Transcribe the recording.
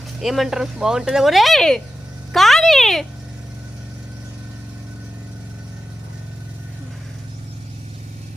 ఏమంటారు, బాగుంటుందా? ఒరే కానీ.